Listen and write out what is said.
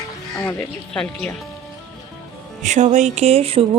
আমাদের সালকিয়া। সবাইকে শুভ।